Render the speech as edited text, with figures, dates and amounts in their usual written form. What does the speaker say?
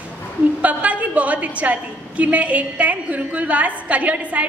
पापा की बहुत इच्छा थी कि मैं एक टाइम गुरुकुलवास करियर डिसाइड।